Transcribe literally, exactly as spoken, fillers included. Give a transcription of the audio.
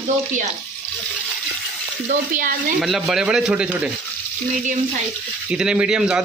दो प्याज, दो प्याज हैं, मतलब बड़े बड़े छोटे छोटे, मीडियम साइज के। इतने मीडियम ज़्यादा।